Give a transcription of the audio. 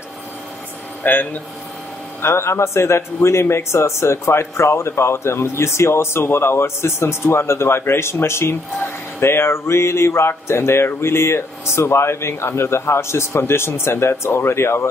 And I must say that really makes us quite proud about them. You see also what our systems do under the vibration machine. They are really rugged and they are really surviving under the harshest conditions, and that's already our